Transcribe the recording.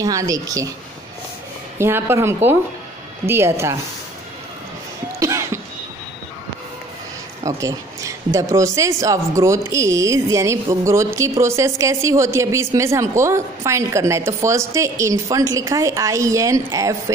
यहाँ देखिए, यहाँ पर हमको दिया था। Okay, the process of growth is, यानी ग्रोथ की प्रोसेस कैसी होती है, अभी इसमें से हमको फाइंड करना है। तो फर्स्ट है इन्फेंट लिखा है, INFANT।